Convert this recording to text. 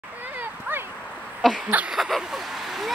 Oj.